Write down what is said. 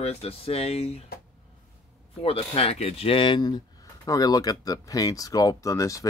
There is to say for the package in. We're going to look at the paint sculpt on this.